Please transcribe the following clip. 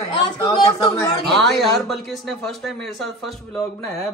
आज का व्लॉग तो बढ़ गया। हाँ यार, बल्कि इसने फर्स्ट टाइम मेरे साथ फर्स्ट व्लॉग बनाया है।